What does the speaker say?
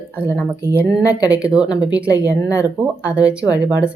அதில் நமக்கு என்ன கிடைக்குதோ, நம்ம வீட்டில் என்ன இருக்கோ அதை வச்சு வழிபாடு.